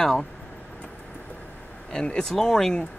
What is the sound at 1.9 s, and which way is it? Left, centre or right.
Speech, centre.